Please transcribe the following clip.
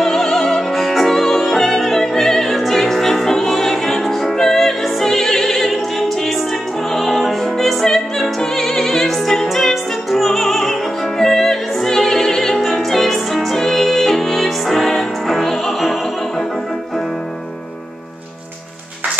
So will ich dich verfolgen, bis in den tiefsten Traum, bis in den tiefsten, tiefsten Traum, bis in den tiefsten, tiefsten Traum.